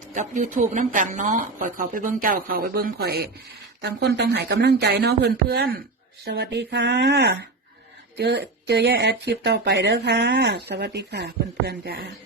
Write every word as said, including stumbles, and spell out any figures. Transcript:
กับ YouTube นำกันเนาะข่อยเขาไปเบิ่งเจ้าเขาไปเบิ่งข่อยต่างคนต่างให้กำลังใจเนาะเพื่อนๆ สวัสดีค่ะ เจอเจอยายแอดคลิปต่อไปเด้อค่ะ สวัสดีค่ะเพื่อนๆจ้า